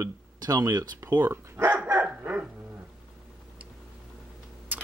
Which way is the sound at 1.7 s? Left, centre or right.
Right.